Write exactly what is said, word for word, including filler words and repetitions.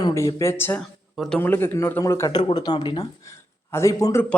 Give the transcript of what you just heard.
பேச்சை ஒருத்தவங்களுக்கு இன்னொருத்தவங்களுக்கு கற்றுக் கொடுத்தோம் அப்படின்னா அதை போன்று.